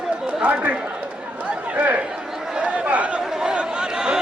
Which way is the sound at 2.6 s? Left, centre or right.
Right.